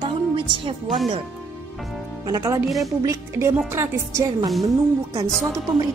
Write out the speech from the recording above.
Tahun which have wondered. Manakala di Republik Demokratis Jerman menumbuhkan suatu pemerintahan.